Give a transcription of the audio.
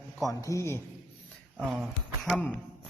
ก่อนที่ ถ้ำ